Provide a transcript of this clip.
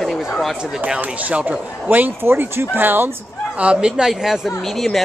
And he was brought to the Downey shelter. Weighing 42 pounds, Midnight has a medium.